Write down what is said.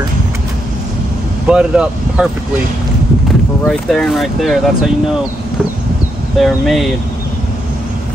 Butted up perfectly for right there and right there. That's how you know they're made.